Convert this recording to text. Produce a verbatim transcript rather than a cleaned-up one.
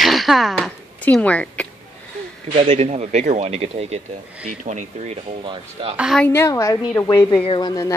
Teamwork. Too bad they didn't have a bigger one. You could take it to D twenty-three to hold our stuff. I know. I would need a way bigger one than that.